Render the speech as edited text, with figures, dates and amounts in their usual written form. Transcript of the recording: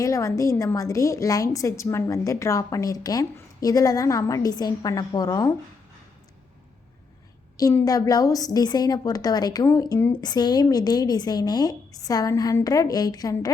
மேலே வந்து இந்த மாதிரி லைன் செக்மெண்ட் வந்து ட்ரா பண்ணியிருக்கேன். இதில் தான் நாம் டிசைன் பண்ண போகிறோம். இந்த ப்ளவுஸ் டிசைனை பொறுத்த வரைக்கும் சேம் இதே டிசைனே 700, 800.